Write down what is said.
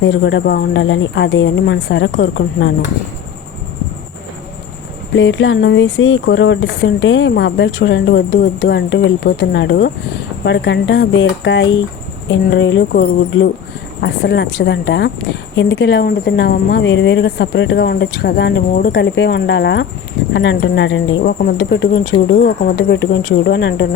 మీరు కూడా బాగుండాలని ఆ దేవుణ్ణి మనసారా కోరుకుంటున్నాను. ప్లేట్లో అన్నం వేసి కూర వడ్డిస్తుంటే మా అబ్బాయి చూడండి వద్దు వద్దు అంటూ వెళ్ళిపోతున్నాడు. వాడికంట బీరకాయ, ఎండ్రాయిలు, కోడిగుడ్లు అస్సలు నచ్చదంట. ఎందుకు ఇలా వండుతున్నావమ్మా, వేరువేరుగా సపరేట్గా వండొచ్చు కదా అని మూడు కలిపే వండాలా అని అంటున్నాడండి. ఒక ముద్ద పెట్టుకుని చూడు, ఒక ముద్ద పెట్టుకుని చూడు అని అంటున్నాడు.